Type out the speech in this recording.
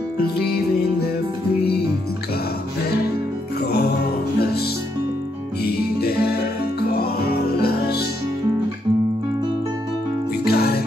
Believing they're free. Carpet crawlers, heed their callers. We gotta.